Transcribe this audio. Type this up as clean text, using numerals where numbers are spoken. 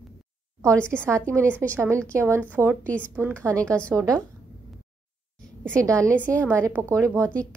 और इसके साथ ही मैंने इसमें शामिल किया 1/4 टीस्पून खाने का सोडा। इसे डालने से हमारे पकौड़े बहुत ही